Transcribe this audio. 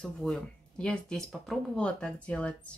Я здесь попробовала так делать.